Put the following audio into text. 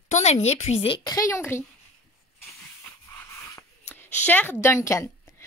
Ton ami épuisé, Crayon Gris. Cher Duncan,